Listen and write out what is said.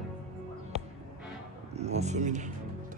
Bom, família.